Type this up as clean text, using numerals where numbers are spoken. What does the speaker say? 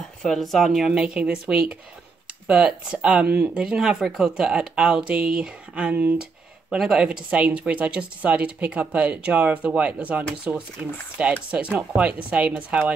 For lasagna I'm making this week, but they didn't have ricotta at Aldi, and when I got over to Sainsbury's, I just decided to pick up a jar of the white lasagna sauce instead. So it's not quite the same as how I